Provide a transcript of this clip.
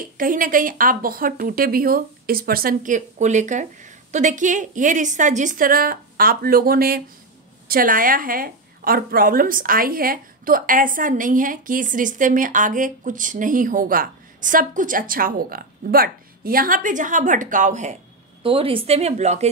कहीं ना कहीं आप बहुत टूटे भी हो इस पर्सन के को लेकर। तो देखिए, ये रिश्ता जिस तरह आप लोगों ने चलाया है और प्रॉब्लम्स आई है, तो ऐसा नहीं है कि इस रिश्ते में आगे कुछ नहीं होगा, सब कुछ अच्छा होगा। बट यहाँ पे जहां भटकाव है तो रिश्ते में ब्लॉकेज।